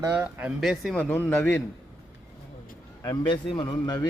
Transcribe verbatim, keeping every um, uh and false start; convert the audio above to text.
Embassy म्हणून नवीन embassy म्हणून नवीन.